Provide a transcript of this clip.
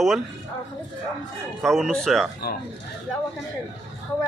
أول؟ آه، خلصت في أول نص ساعة. في أول نص ساعة. لا، هو كان حلو. هو.